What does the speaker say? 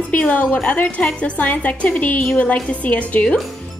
Below what other types of science activity you would like to see us do.